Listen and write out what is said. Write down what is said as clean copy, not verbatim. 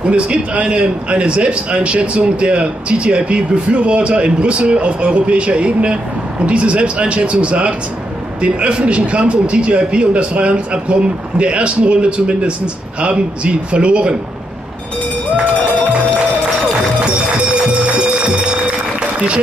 Und es gibt eine Selbsteinschätzung der TTIP-Befürworter in Brüssel auf europäischer Ebene. Und diese Selbsteinschätzung sagt, den öffentlichen Kampf um TTIP und das Freihandelsabkommen, in der ersten Runde zumindest, haben sie verloren. Die